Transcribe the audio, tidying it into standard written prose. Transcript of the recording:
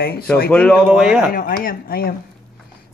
So put it all the way up. I know, I am.